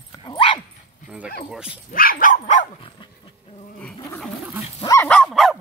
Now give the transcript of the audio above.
Runs like a horse.